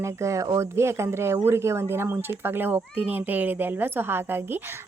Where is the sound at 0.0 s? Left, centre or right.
Right.